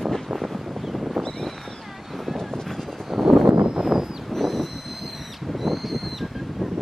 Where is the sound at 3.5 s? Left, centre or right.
Right.